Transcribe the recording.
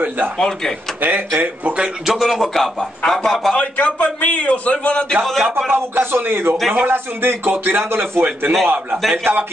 Verdad. ¿Por qué? Porque yo conozco a Capa. Capa, Capa es mío, soy fanático de él. Capa para buscar sonido. Mejor hace un disco tirándole fuerte, no habla. Él estaba aquí.